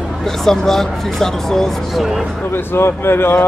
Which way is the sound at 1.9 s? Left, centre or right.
Centre.